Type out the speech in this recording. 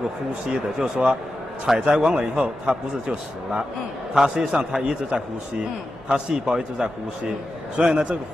个呼吸的，就是说采摘完了以后，它不是就死了，它实际上它一直在呼吸，它细胞一直在呼吸，所以呢，这个。